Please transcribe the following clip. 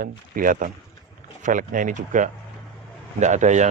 Kelihatan velgnya ini juga tidak ada yang.